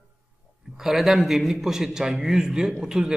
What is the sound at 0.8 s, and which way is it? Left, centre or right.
A man's voice, centre.